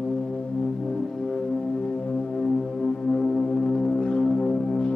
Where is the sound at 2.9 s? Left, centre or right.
Left.